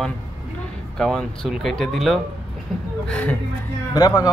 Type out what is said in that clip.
Kawan চুল কেটে দিল। Berapa?